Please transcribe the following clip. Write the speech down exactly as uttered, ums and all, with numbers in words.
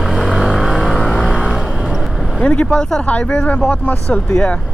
इनकी Pulsar highways में बहुत मस्त चलती है।